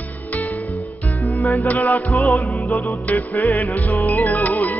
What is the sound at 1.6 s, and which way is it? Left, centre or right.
Music, left.